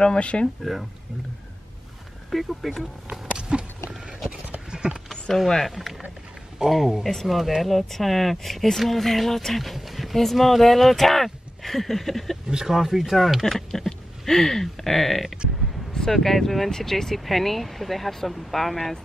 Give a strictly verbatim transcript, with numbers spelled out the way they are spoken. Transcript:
Machine? Yeah. Pico, pico. So what? Oh. It's Modelo time. It's Modelo time. It's Modelo time. It's coffee time. All right. So guys, we went to J C Penney because they have some bomb ass